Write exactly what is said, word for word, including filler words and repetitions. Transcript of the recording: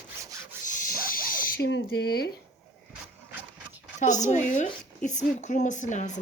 Şimdi tabloyu ismi kuruması lazım.